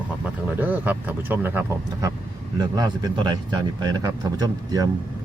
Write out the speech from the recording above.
หอดมาถึงแล้วเด้อครับท่านผู้ชมนะครับผมนะครับเรื่องเล่าสิเป็นตัวไหนจากนี้ไปนะครับท่านผู้ชมเตรียม